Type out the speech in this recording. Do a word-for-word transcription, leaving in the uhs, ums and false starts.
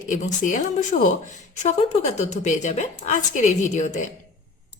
এবং serial number সহ সকল প্রকার তথ্য পেয়ে যাবেন আজকের এই ভিডিওতে।